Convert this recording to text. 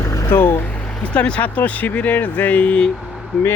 তো ইসলামী ছাত্র শিবিরের যেই।